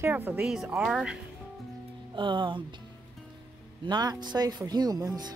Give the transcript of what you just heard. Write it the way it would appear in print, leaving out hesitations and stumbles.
Careful, these are not safe for humans.